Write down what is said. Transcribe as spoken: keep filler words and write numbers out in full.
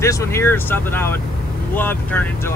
This one here is something I would love to turn into.